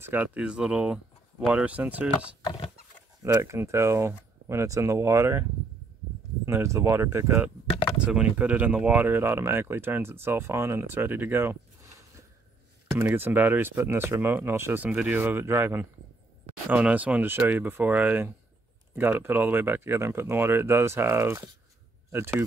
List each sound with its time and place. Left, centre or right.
0.0 s speech: right
0.4 s speech: centre
3.2 s speech: right
8.0 s speech: centre; by 11.9 s right
11.9 s a sound: right
13.0 s speech: right
16.8 s speech: centre; by 22.4 s right